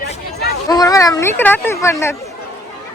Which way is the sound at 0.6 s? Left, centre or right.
Centre.